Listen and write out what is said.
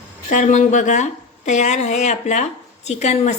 तर मग बघा, तयार आहे आपला चिकन.